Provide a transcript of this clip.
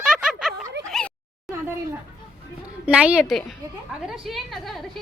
नाही येते. अगं रशी येईल ना ग, रशी.